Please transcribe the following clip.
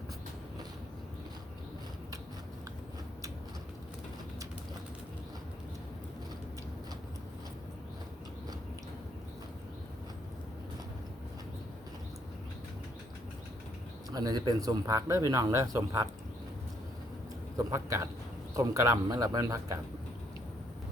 อันนี้จะเป็นส้มผักเด้อพี่น้องเด้อ ส้มผัก ส้มผักกาด ส้มกะหล่ำ นั่นแหละ เป็นผักกาด